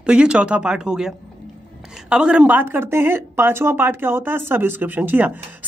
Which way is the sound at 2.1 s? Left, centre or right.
Right.